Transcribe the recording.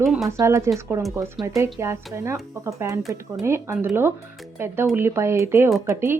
మసాలా చేసుకోవడం కోసం అయితే గ్యాస్ పైన ఒక ప్యాన్ పెట్టుకొని అందులో పెద్ద ఉల్లిపాయ అయితే ఒకటి.